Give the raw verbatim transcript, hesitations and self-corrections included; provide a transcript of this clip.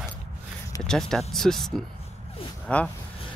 Der Jeff, der hat Zysten. Ja.